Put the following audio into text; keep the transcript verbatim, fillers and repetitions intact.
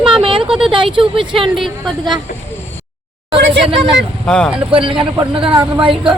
మా మీద కొద్దిగా దయ చూపించండి కొద్దిగా. నన్ను కొన్ని కన్నా కొట్టిన.